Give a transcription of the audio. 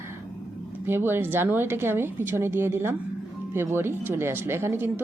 ফেব্রুয়ারি, জানুয়ারিটাকে আমি পিছনে দিয়ে দিলাম, ফেব্রুয়ারি চলে আসলো। এখানে কিন্তু।